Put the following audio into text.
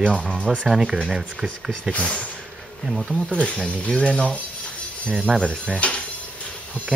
4本をセラミックでね、美しくしていきました。で、もともとですね、右上の前歯ですね、保険